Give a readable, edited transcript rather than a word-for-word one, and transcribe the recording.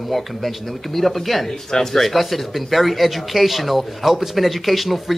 More convention. Then we can meet up again. Sounds great. Discuss it. It's been very educational. I hope it's been educational for